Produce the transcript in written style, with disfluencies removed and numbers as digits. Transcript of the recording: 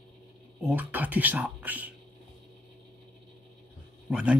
Or Cutty Sarks. Run in.